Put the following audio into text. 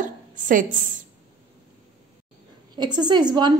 sets. Exercise 1.